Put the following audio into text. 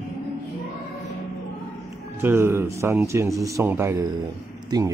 这三件是宋代的定。